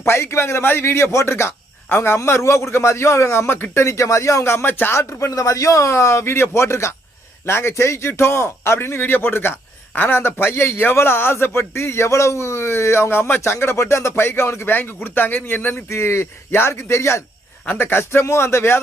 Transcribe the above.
Bike வாங்குற மாதிரி video போட்டிருக்கான். அவங்க அம்மா ரூபா கொடுக்க மாதிரியும், அவங்க அம்மா கிட்ட நிற்க மாதிரியும், அவங்க அம்மா சார்ட்டர் பண்ணுற மாதிரியும் வீடியோ போட்டிருக்கான். நாங்கள் ஜெயிச்சிட்டோம் அப்படின்னு வீடியோ போட்டிருக்கான். ஆனால் அந்த பையன் எவ்வளோ ஆசைப்பட்டு எவ்வளவு அவங்க அம்மா சங்கடப்பட்டு அந்த பைக்கை அவனுக்கு வாங்கி கொடுத்தாங்கன்னு என்னன்னு யாருக்கும் தெரியாது. அந்த கஷ்டமும் அந்த வேதனை.